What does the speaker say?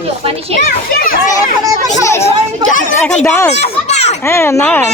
এখন ডান্স। হ্যাঁ, না।